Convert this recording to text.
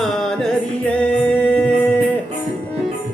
ನಾನರಿಯೇ.